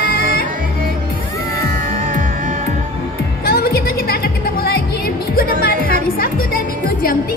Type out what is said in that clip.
Kalau begitu kita akan ketemu lagi minggu depan hari Sabtu dan Minggu jam 3.